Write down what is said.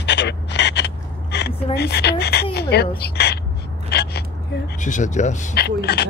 Is there any spirits here with us? Yeah. She said yes.